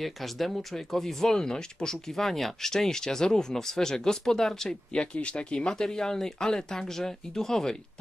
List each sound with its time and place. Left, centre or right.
0.0 s speech: centre
4.9 s speech: left